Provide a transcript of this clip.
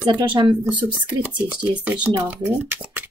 Zapraszam do subskrypcji, jeśli jesteś nowy.